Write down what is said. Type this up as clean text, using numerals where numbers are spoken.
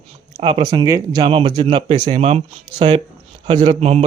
આ પ્રસંગે જામા મસ્જિદના પેશ ઇમામ સાહેબ હજરત મોહમ્મદ.